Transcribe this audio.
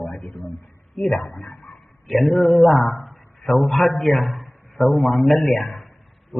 ಆಗಿರುವಂಥ ಈ ರಾಮನಾಮ ಎಲ್ಲ ಸೌಭಾಗ್ಯ, ಸೌಮಾಂಗಲ್ಯ.